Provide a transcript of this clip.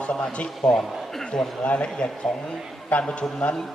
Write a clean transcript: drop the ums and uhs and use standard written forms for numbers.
สมาชิกก่อน ส่วนรายละเอียดของการประชุมนั้น